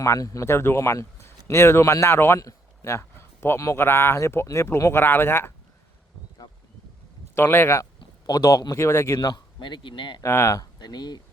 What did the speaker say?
มันมันจะฤดูของมัน นี่ฤดูมันหน้าร้อนนะเพราะมกรานี่เพาะนี่ปลูกมกราเลยนะฮะ ครับ ตอนแรกอะออกดอกไม่คิดว่าจะกินเนาะ ไม่ได้กินแน่ อ่า แต่นี้